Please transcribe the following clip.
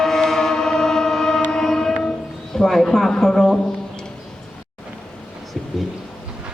ถวายความเคารพ 10 วิ